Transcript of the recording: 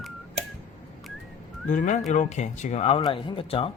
누르면 이렇게 지금 아웃라인이 생겼죠.